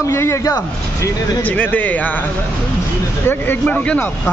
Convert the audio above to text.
यही है क्या? जीने दे। हाँ। एक मिनट रुकिए ना आप।